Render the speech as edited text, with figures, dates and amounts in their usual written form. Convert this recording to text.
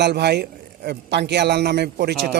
আলাল ভাই, পাঙ্কি আলাল নামে পরিচিত।